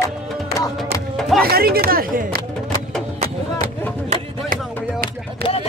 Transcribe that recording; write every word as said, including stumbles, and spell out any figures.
करेंगे।